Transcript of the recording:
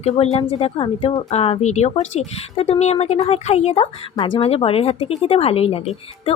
বললাম যে দেখো আমি তো ভিডিও করছি, তো তুমি আমাকে না হয় খাইয়ে দাও। মাঝে মাঝে বরের হাত থেকে খেতে ভালোই লাগে। তো।